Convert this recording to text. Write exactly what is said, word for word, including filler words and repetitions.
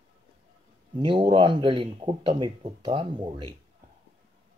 நியூரான்களின் கூட்டமைப்புத்தான் மூளை.